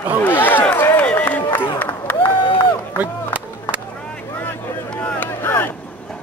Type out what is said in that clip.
Oh, shit. Damn.